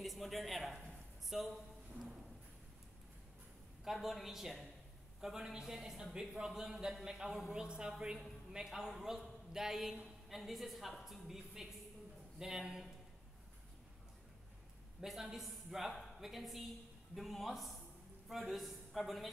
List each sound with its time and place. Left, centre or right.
0.0 s a man's voice: centre
3.8 s a woman's voice: centre
7.5 s a woman's voice: centre
15.0 s a man's voice: centre